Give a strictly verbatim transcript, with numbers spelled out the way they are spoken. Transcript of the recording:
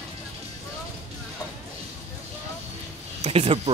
There's a